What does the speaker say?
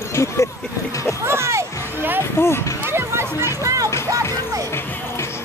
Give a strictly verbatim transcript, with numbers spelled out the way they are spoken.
Boy! Yes. They didn't watch straight line. What y'all doing?